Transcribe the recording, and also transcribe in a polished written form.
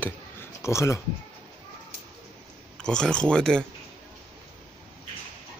Cógelo. Coge el juguete.